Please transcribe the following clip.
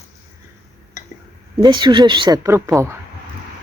Десь уже все пропав.